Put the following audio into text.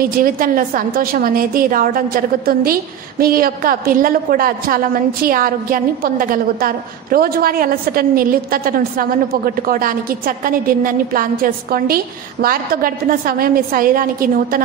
మీ జీవితంలో సంతోషం అనేది రావడం జరుగుతుంది. మీ యొక్క పిల్లలు కూడా చాలా మంచి ఆరోగ్యాన్ని పొందగలుగుతారు. రోజువారీ అలసటను, నిర్లిప్తతను, శ్రమను పోగొట్టుకోవడానికి చక్కని డిన్నర్ని ప్లాన్ చేసుకోండి. వారితో గడిపిన సమయం మీ శరీరానికి నూతన